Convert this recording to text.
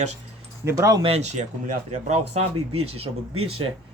Я ж не брав менший акумулятор, я брав самий більший, щоб більше.